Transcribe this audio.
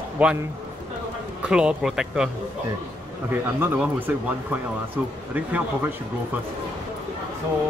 One Claw Protector. Okay, I'm not the one who said one coin out, so I think Payout Prophet should go first. So.